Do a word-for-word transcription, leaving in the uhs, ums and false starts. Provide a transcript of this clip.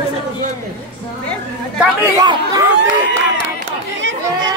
¡Camisa! ¡Camisa!